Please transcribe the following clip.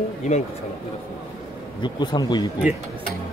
29,000원 이렇습니다. 693929. 예.